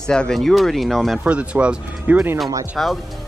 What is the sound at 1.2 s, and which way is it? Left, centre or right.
Speech, centre.